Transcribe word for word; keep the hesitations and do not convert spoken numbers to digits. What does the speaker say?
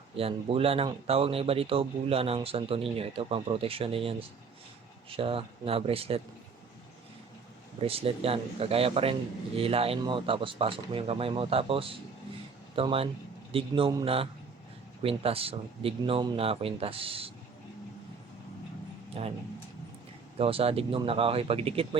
Yan, bula ng, tawag na iba dito, bula ng Santo Niño. Ito, pang protection din yan siya na bracelet. Bracelet yan. Kagaya pa rin, hihilain mo, tapos pasok mo yung kamay mo. Tapos, ito man, dignum na kwintas. So, dignum na kwintas. Yan. Gawa sa dignum na kahoy. Pagdikit mo